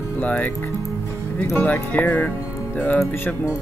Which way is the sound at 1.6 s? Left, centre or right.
Left.